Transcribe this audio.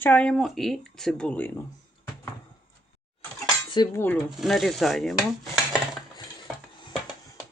Чаємо і цибулину. Цибулю нарізаємо.